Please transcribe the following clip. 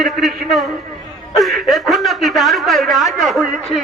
কৃষ্ণ এখন নাকি দ্বারকায় রাজা হয়েছে।